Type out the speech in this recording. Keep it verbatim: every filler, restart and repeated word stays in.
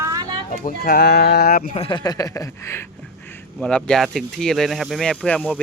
ขอบคุณครับ มารับยาถึงที่เลยนะครับแม่แม่ๆเพื่อโมเบ